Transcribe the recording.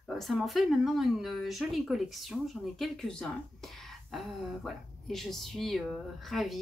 Ça m'en fait maintenant une jolie collection, j'en ai quelques-uns. Voilà, et je suis ravie.